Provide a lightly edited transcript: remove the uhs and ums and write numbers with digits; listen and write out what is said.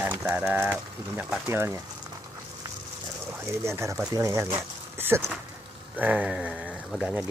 Antara ininya patilnya. Oh, ini di antara patilnya ya, lihat. Set. Nah, megangnya.